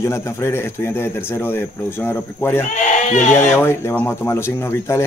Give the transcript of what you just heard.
Jonathan Freire, estudiante de tercero de Producción Agropecuaria, y el día de hoy le vamos a tomar los signos vitales.